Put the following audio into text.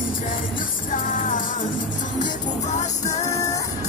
Dzień już to niepoważne.